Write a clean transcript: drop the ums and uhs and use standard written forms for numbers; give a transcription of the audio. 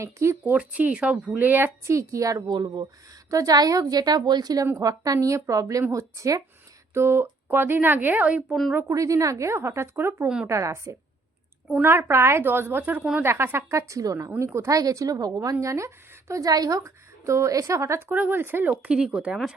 কি করছি সব ভুলে যাচ্ছি, কি আর বলবো। তো যাই হোক, যেটা বলছিলাম ঘরটা নিয়ে প্রবলেম হচ্ছে। তো কদিন আগে, ওই 15-20 দিন আগে হঠাৎ করে প্রমোটার আসে। ওনার প্রায় 10 বছর কোনো দেখা সাক্ষাৎ ছিল না, উনি কোথায় গেছিলো ভগবান জানে। তো যাই হোক, তো এসে হঠাৎ করে বলছে লক্ষ্মীদি কোথায়? আমার।